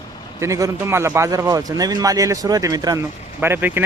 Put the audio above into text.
जेणेकरून तुम्हाला बाजारभावाचं नवीन माल यायला सुरुवात आहे मित्रांनो बऱ्यापैकी.